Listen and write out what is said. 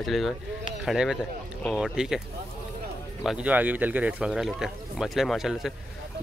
बछड़े जो है खड़े हुए थे और ठीक है, बाकी जो आगे भी चल के रेट्स वगैरह लेते हैं। बछड़े माशाल्लाह से।